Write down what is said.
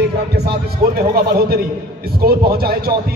एक रन के साथ स्कोर में होगा बढ़ोतरी। स्कोर पहुंचा है 34।